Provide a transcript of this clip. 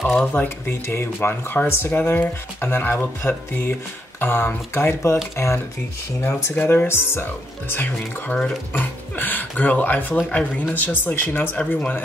All of like the day one cards together, and then I will put the guidebook and the Kihno together. So this Irene card, girl, I feel like Irene is just like, she knows everyone.